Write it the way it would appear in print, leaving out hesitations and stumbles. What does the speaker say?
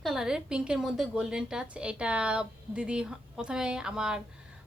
কালারের পিঙ্কের মধ্যে গোল্ডেন টাচ। এটা দিদি প্রথমে আমার